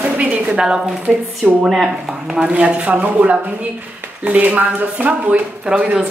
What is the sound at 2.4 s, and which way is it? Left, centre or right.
Speech, right.